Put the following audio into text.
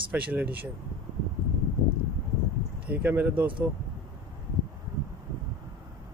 Special edition. ठीक है मेरे दोस्तों।